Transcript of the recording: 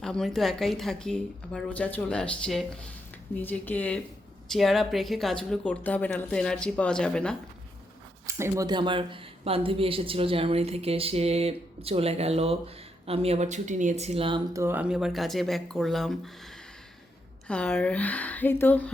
আমি তো একাই থাকি, আবার রোজা চলে আসছে, নিজেকে চেয়ার আপ রেখে কাজগুলো করতে হবে, নাহলে তো এনার্জি পাওয়া যাবে না। এর মধ্যে আমার বান্ধবী এসেছিলো জার্মানি থেকে, সে চলে গেল, আমি আবার ছুটি নিয়েছিলাম, তো আমি আবার কাজে ব্যাক করলাম। আর এই তো।